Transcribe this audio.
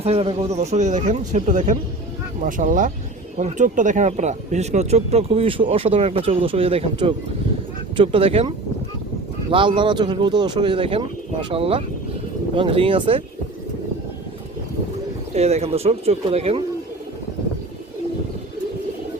কবুতর দর্শক, এই যে দেখেন শেপটা দেখেন মাশাআল্লাহ, এবং চোখটা দেখেন আপনারা, বিশেষ করে চোখটা খুবই অসাধারণ একটা চোখ দর্শক। এই যে দেখেন চোখটা দেখেন, লাল দানা চোখের কবুতর দর্শক, এই যে দেখেন মাশাআল্লাহ, এবং রিং আছে। এই দেখেন দর্শক চোখটা দেখেন।